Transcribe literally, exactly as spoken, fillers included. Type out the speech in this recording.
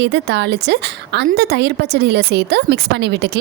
சேர்த்து தாளித்து அந்த தயிர் பச்சடியில் சேர்த்து மிக்ஸ் பண்ணி விட்டுக்கலாம்.